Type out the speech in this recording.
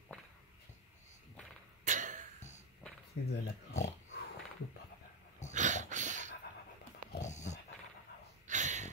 He's like.